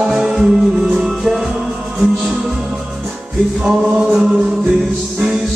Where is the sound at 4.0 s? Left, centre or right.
Right.